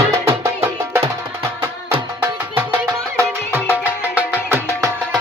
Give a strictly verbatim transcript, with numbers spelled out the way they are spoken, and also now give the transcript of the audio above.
मेरी जान, तुझ पे कुर्बान मेरी जान मेरी जान।